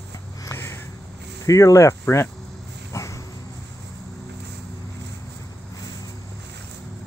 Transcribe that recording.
To your left, Brent.